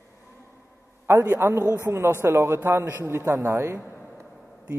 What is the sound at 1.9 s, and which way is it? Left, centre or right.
Speech, right.